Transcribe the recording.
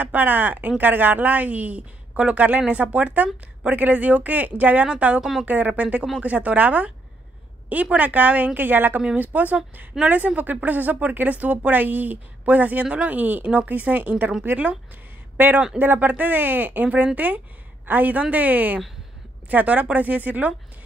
Para encargarla y colocarla en esa puerta, porque les digo que ya había notado como que de repente como que se atoraba. Y por acá ven que ya la cambió mi esposo. No les enfoqué el proceso porque él estuvo por ahí pues haciéndolo y no quise interrumpirlo. Pero de la parte de enfrente, ahí donde se atora, por así decirlo,